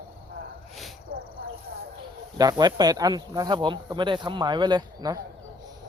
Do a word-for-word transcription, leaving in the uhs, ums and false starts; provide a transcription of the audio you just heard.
ดักไว้แปดอันนะครับผมก็ไม่ได้ทำหมายไว้เลยนะ